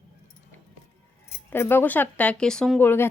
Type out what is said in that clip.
तर बघू शकता किसून गूळ.